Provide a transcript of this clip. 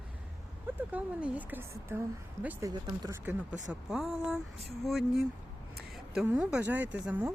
Ось така у мене є красота. Бачите, я там трошки напосапала сьогодні. Тому бажаєте замовити.